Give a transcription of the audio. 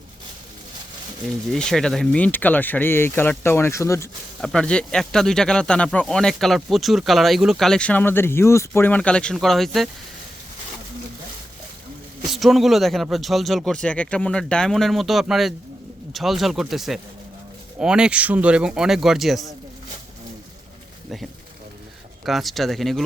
এই যে এই শাড়িটা দেখেন, মিন্ট কালার শাড়ি, এই কালারটাও অনেক সুন্দর। আপনার যে একটা দুইটা কালার তা না, আপনার অনেক কালার, প্রচুর কালার। এগুলো কালেকশন আমাদের হিউজ পরিমাণ কালেকশন করা হয়েছে। স্টোনগুলো দেখেন আপনার ঝলঝল করছে, এক একটা মনে হয় ডায়মন্ডের মতো আপনার ঝলঝল করতেছে। অনেক সুন্দর এবং অনেক গর্জিয়াস। দেখেন কাজটা দেখেন এগুলো।